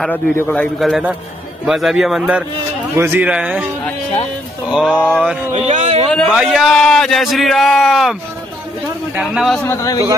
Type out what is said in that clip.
Video को like भी कर लेना। बस अभी हम अंदर घुस ही रहे हैं। अच्छा। और भैया जय श्री राम। डरना बस मतलब।